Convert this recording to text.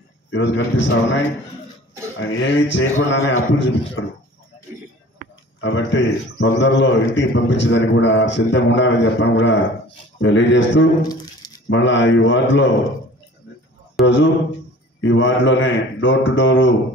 ఈరోజు కనిపిస్తూ ఉన్నాయి. ఆయన ఏమీ చేయకుండానే అప్పులు చూపించాడు. కాబట్టి తొందరలో ఇంటికి పంపించేదానికి కూడా సిద్ధంగా ఉండాలని చెప్పని కూడా తెలియజేస్తూ, మళ్ళా ఈ వార్డులో ఈరోజు ఈ వార్డులోనే door to door.